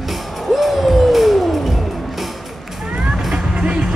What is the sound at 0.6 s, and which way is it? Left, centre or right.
Music, centre.